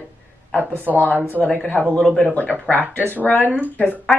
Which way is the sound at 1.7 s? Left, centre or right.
Left.